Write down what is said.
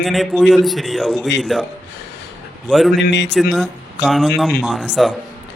ഇങ്ങനെ പോയാൽ ശരിയാവുകയില്ല. വരുണിനെ ചെന്ന് കാണുന്ന മാനസ.